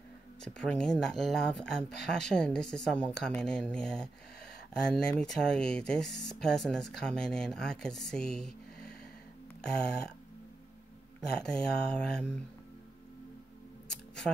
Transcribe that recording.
To bring in that love and passion. This is someone coming in here. And let me tell you, this person that's coming in, I can see that they are